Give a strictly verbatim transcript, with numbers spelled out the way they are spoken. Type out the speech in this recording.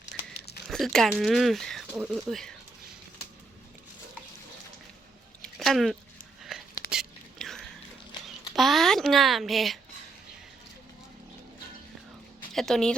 คือกัน โอ้ยโอ้ยโอ้ย ท่าน ปาดงามแท้ แต่ตัวนี้